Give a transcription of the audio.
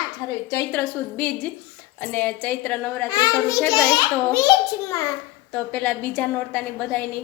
જ્યારે ચૈત્ર સુદ બીજ અને ચૈત્ર નવરાત્રિ શરૂ થઈ ગઈ, તો પેલા બીજા નોરતાની બધાયની.